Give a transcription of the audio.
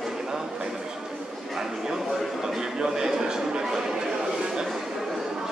이나 다이나믹 시트 아니면 어떤 일련의 정신훈련이라든지 아니면.